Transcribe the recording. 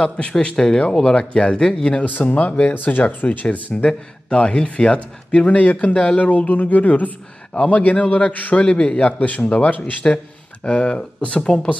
65 TL olarak geldi. Yine ısınma ve sıcak su içerisinde dahil fiyat. Birbirine yakın değerler olduğunu görüyoruz. Ama genel olarak şöyle bir yaklaşım da var. İşte ısı pompası